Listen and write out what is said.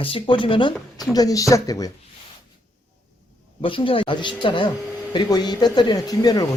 다시 꽂으면은 충전이 시작되고요. 뭐 충전하기 아주 쉽잖아요. 그리고 이 배터리는 뒷면을